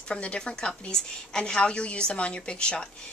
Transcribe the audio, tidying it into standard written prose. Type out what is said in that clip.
From the different companies and how you'll use them on your Big Shot.